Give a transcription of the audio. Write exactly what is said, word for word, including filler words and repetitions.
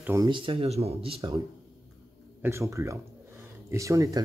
Ont mystérieusement disparu. Elles sont plus là. Et si on est allé